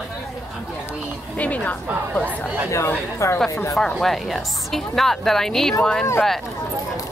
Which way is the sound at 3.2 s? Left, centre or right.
Left.